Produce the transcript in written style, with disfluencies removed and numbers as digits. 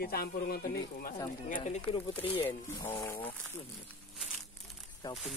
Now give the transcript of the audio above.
Campur ngoten niku, Mas. Ngeten iki rumput riyen. Oh. Campur.